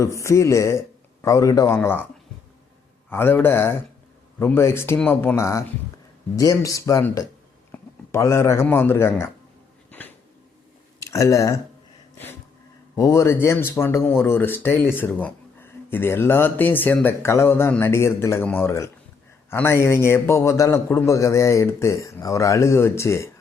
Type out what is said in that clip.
Feel அவர்கிட்ட வாங்கலாம். அதை விட ரொம்ப எக்ஸ்ட்ரீமாக போனால் ஜேம்ஸ் பாண்ட் பல ரகமாக வந்திருக்காங்க. அதில் ஒவ்வொரு ஜேம்ஸ் பாண்டுக்கும் ஒரு ஒரு ஸ்டைலிஷ் இருக்கும். இது எல்லாத்தையும் சேர்ந்த கலவை தான் நடிகர் திலகம் அவர்கள். ஆனால் இவங்க எப்போ பார்த்தாலும் குடும்ப கதையாக எடுத்து அவரை அழுக வச்சு.